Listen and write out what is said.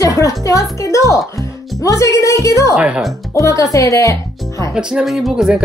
てもらってますけど、申し訳ないけど、はいはい。お任せで。はい。まあ、ちなみに僕前回